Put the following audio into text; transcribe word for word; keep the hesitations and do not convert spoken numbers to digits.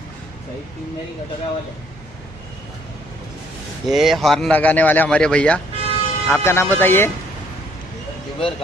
सही किन्नरी कटोरा वाले। ये हॉर्न लगाने वाले हमारे भैया, आपका नाम बताइए। जुबेर।